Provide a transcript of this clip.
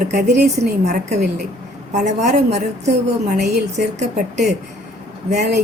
கதிரேசனை மறக்கவில்லை. பலவாறு மருத்துவமனையில் சேர்க்கப்பட்டு வேலை.